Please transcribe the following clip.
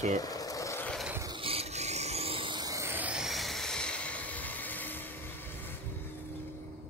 It.